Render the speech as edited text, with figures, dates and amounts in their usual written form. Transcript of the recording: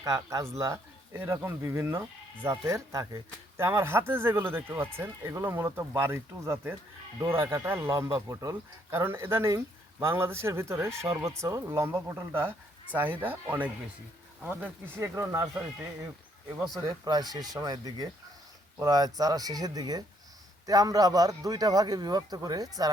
কাজলা, এরকম বিভিন্ন জাতের থাকে। তো আমার হাতে যেগুলো দেখতে পাচ্ছেন এগুলো মূলত বাড়ি টু জাতের ডোরা কাটা লম্বা পটল। কারণ ইদানিং বাংলাদেশের ভিতরে সর্বোচ্চ লম্বা পটলটা চাহিদা অনেক বেশি। আমাদের কৃষি এগ্রো নার্সারিতে এবছরে প্রায় শেষ সময়ের দিকে, প্রায় চারা শেষের দিকে, তো আমরা আবার দুইটা ভাগে বিভক্ত করে চারা।